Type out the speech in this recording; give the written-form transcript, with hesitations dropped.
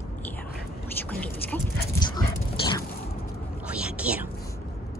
Yeah. Oh, you gonna get this guy? Get him. Oh yeah, get him.